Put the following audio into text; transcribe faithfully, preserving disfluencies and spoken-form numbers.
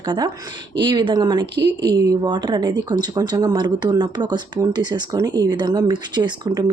కదా, ఈ విధంగా మనకి ఈ వాటర్ అనేది కొంచెం కొంచెంగా మరుగుతూ ఉన్నప్పుడు ఒక స్పూన్ తీసేసుకొని ఈ విధంగా మిక్స్ చేసుకుంటూ.